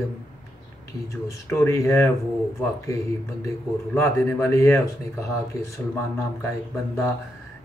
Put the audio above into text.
की जो स्टोरी है वो वाकई ही बंदे को रुला देने वाली है। उसने कहा कि सलमान नाम का एक बंदा।